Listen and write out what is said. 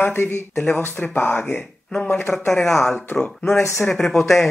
Datevi delle vostre paghe, non maltrattare l'altro, non essere prepotente.